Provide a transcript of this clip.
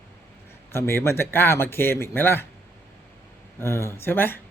เขมรมันจะกล้ามาเคลมอีกไหมล่ะ เออใช่ไหม